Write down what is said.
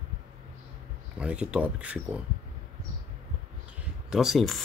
Olha que top que ficou. Então assim,